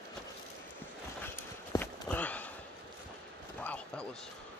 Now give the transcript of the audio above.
Wow, that was